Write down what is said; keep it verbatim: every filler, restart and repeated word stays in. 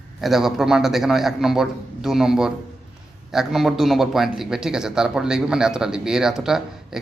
এ দেখো, প্রমাণটা দেখে নাও, এক নম্বর, দু নম্বর, এক নম্বর, দু নম্বর পয়েন্ট লিখবে, ঠিক আছে? তারপর লিখবে, মানে এতটা লিখবে, এর এতটা।